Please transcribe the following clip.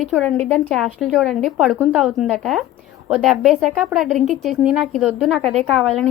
చూడండి దాని చేష్టలు చూడండి, పడుకుని తాగుతుందట. ఓ దెబ్బ వేసాక అప్పుడు ఆ డ్రింక్ ఇచ్చేసింది, నాకు ఇది వద్దు నాకు అదే కావాలని.